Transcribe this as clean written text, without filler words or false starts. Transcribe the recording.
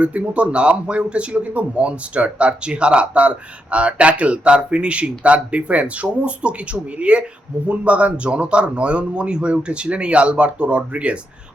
রীতিমতো নাম হয়ে উঠেছিল কিন্তু মনস্টার। তার চেহারা, তার ট্যাকেল, তার ফিনিশিং, তার ডিফেন্স, সমস্ত কিছু মিলিয়ে মোহনবাগান জনতার নয়নমণি হয়ে উঠেছিলেন এই আলবার্তো রড্রিগেজ।